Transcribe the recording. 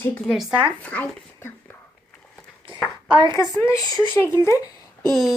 Çekilirsen. Arkasında şu şekilde.